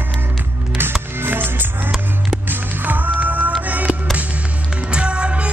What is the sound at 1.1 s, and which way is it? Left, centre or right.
Music, right.